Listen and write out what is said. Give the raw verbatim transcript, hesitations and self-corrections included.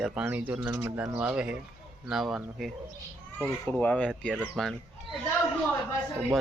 પાણી જો નર્મદાનું આવે છે, નાવાનું છે, થોડું થોડું આવે અત્યારે પાણી. તો બસ.